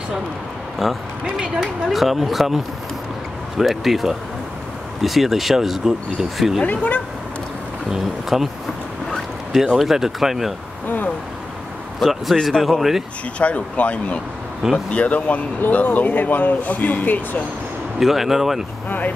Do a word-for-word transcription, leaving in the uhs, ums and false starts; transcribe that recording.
Huh? Mei, darling, darling. Come, come. It's very active. Uh. You see the shell is good, you can feel it. Darling, go down. Mm, come. They always like to climb here. Mm. So, so is it going home already? She tried to climb, no. Hmm? But the other one, the lower Lower, we have one, a, a few she cage. Uh. You got another one? Uh, I